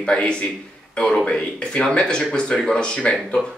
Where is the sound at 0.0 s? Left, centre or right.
Centre.